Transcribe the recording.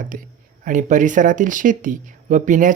आणि परिसरातील शेती व पिण्याच्या.